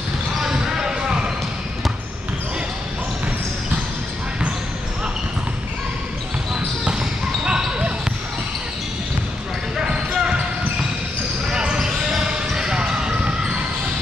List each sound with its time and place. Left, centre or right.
0.4 s basketball bounce: centre
6.8 s basketball bounce: centre
9.8 s basketball bounce: centre
11.5 s basketball bounce: centre